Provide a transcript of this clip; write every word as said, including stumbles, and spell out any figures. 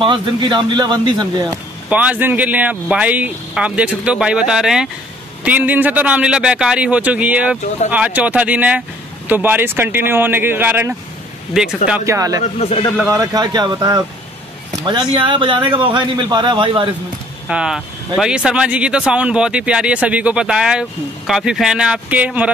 पाँच दिन की रामलीला बंदी समझे आप। पाँच दिन के लिए भाई आप देख सकते हो, भाई बता रहे हैं तीन दिन से तो रामलीला बेकार ही हो चुकी है, आज चौथा दिन है, तो बारिश कंटिन्यू होने के कारण देख सकते हैं आप क्या हाल है। इतना सेटअप लगा रखा है, क्या बताएं, मजा नहीं आया, बजाने का मौका ही नहीं मिल पा रहा है भाई बारिश में। हाँ बाकी शर्मा जी की तो साउंड बहुत ही प्यारी है, सभी को पता है, काफी फैन है आपके।